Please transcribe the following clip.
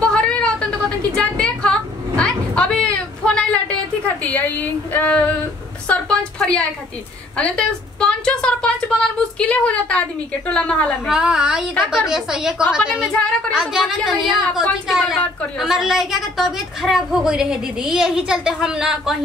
बहरवे रहतन तो कहतन कि जा देख आय अभी फोन आइल हटे अथी खातिर आई सरपंच फरियाए खातिर। हम तो पंचो सरपंच बनल मुश्किले हो जाता आदमी के टोला मोहल्ला में। हां, ये तो बतिया सही है कहत। अपने में झगड़ा करियो अब जाना तनी कोची पंच के बर्बाद करियो। हमार लड़का के तबीयत खराब हो गई रहे दीदी, यही चलते हम ना कहीं।